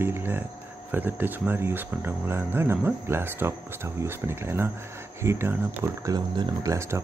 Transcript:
இல்லை feather touch மாதிரி use பண்ணுறவங்களா இருந்தால் நம்ம class top stove use பண்ணிக்கலாம். ஏன்னா ஹீட்டான பொருட்களை வந்து நம்ம கிளாஸ் டாப்.